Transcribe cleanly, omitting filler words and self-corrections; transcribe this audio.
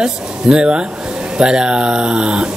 Nueva para.